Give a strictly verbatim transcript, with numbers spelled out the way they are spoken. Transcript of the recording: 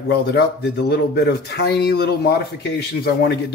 Welded up, did the little bit of tiny little modifications I want to get